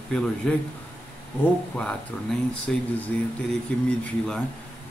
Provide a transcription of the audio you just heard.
Pelo jeito, ou 4, nem sei dizer, eu teria que medir lá.